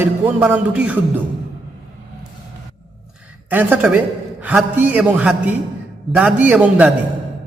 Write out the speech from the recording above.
কোন বানান দুটি শুদ্ধ? অ্যান্সারটা হবে হাতি এবং হাতি, দাদি এবং দাদি।